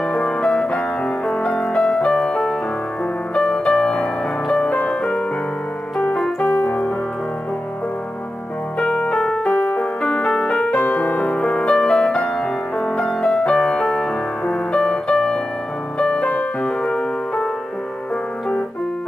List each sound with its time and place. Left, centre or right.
0.0 s music: centre
6.1 s keyboard: centre
6.6 s piano: left
8.7 s piano: centre
9.4 s music: left
11.1 s music: left